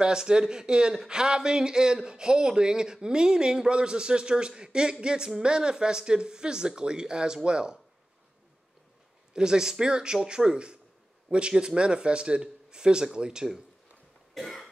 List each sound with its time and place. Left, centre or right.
0.0 s speech: centre
9.3 s speech: centre
14.3 s cough: centre